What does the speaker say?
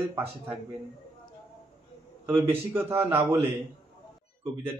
পাশে থাকবেন। তবে বেশি কথা না বলে কবিতা।